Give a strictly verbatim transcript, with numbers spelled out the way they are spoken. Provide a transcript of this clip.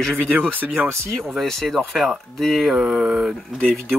Les jeux vidéo, c'est bien aussi. On va essayer d'en refaire des, euh, des vidéos.